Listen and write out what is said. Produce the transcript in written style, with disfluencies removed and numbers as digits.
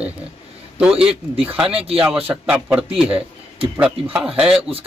हैं। तो एक दिखाने की आवश्यकता पड़ती है कि प्रतिभा है उसका।